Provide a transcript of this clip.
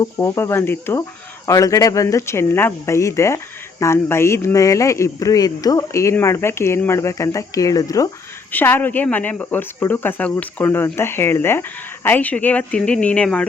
ಕೋಪ ಬಂದಿತ್ತು. ಒಳಗಡೆ ಬಂದು ಚೆನ್ನಾಗಿ ಬೈದೆ. ನಾನು ಬೈದ ಮೇಲೆ ಇಬ್ಬರು ಎದ್ದು ಏನು ಮಾಡ್ಬೇಕು ಏನು ಮಾಡ್ಬೇಕಂತ ಕೇಳಿದ್ರು. ಶಾರುಗೆ ಮನೆ ಒರೆಸ್ಬಿಡು, ಕಸ ಗುಡಿಸ್ಕೊಂಡು ಅಂತ ಹೇಳಿದೆ. ಐಶುಗೆ ಇವತ್ತು ತಿಂಡಿ ನೀನೇ ಮಾಡು.